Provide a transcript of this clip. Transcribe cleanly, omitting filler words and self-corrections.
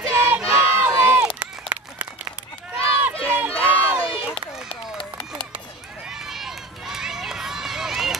Valley! Fountain Valley!